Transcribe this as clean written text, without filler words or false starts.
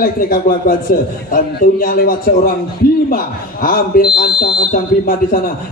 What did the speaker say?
Elektrik Aqua tentunya lewat seorang Bima. Ambil ancang-ancang Bima di sana.